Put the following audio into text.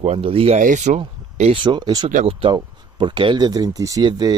Cuando diga eso, eso te ha costado, porque es el de 37.